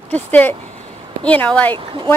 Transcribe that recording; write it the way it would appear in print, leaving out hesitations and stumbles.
Just to, you know, like when